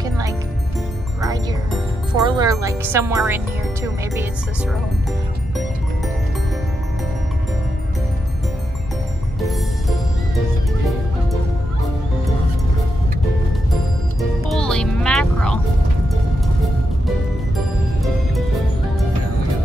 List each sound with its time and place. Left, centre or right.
1.2 s music: centre
2.2 s speech: centre
14.5 s music: centre